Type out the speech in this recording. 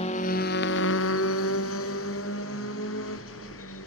(no speech)